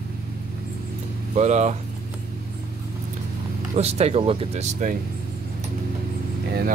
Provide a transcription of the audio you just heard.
But let's take a look at this thing. And